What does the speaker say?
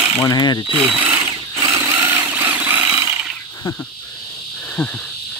One-handed too.